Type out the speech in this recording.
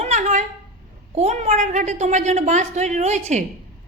না হয়। কোন মরার ঘাটে তোমার জন্য বাঁশ তৈরি রয়েছে?